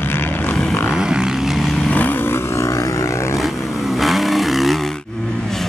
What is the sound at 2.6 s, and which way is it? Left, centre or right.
Vehicle, left.